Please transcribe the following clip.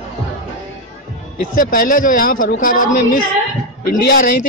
इससे पहले जो यहाँ फर्रुखाबाद में मिस इंडिया रही थी।